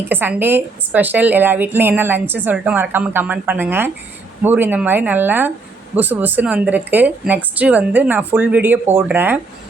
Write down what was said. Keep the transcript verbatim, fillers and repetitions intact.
இன்றைக்கி Sunday special எல்லா வீட்லேயும் என்ன லஞ்சுன்னு சொல்லிட்டு மறக்காமல் கமெண்ட் பண்ணுங்கள். பூரி இந்த மாதிரி நல்லா புசு புசுன்னு வந்திருக்கு. நெக்ஸ்ட்டு வந்து நான் ஃபுல் வீடியோ போடுறேன்.